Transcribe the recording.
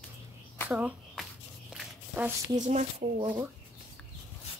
So, that's using my full.